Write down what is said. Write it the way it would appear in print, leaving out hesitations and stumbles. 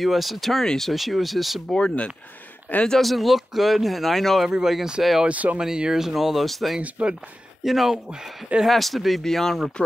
U.S. attorney, so she was his subordinate. And it doesn't look good, and I know everybody can say, oh, it's so many years and all those things, but, you know, it has to be beyond reproach.